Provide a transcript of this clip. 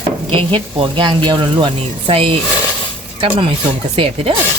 แกงเห็ดปวกอย่างเดียวล้วนๆนี่ใส่กับหน่อไม้ส้มก็แซ่บเด้อ